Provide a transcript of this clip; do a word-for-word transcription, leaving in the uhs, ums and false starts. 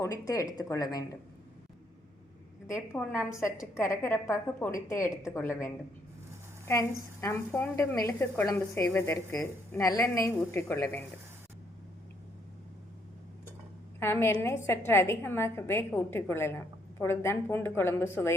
பொடித்து எடுத்துக்கொள்ள வேண்டும். இதேபோல் நாம் சற்று கரகரப்பாக பொடித்து எடுத்துக்கொள்ள வேண்டும். ஃப்ரெண்ட்ஸ், நாம் பூண்டு மிளகு குழம்பு செய்வதற்கு நல்லெண்ணெய் ஊற்றிக்கொள்ள வேண்டும். நாம் எண்ணெய் சற்று அதிகமாகவே ஊற்றிக்கொள்ளலாம். அப்பொழுதுதான் பூண்டு குழம்பு சுவை.